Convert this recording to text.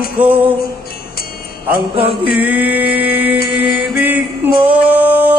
Ko ang pag-ibig mo.